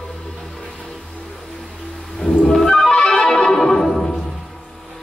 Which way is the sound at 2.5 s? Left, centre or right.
Centre.